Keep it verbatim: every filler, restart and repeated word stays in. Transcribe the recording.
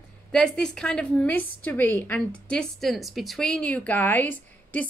There's this kind of mystery and distance between you guys,